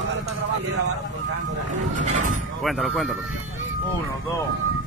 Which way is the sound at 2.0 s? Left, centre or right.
Right.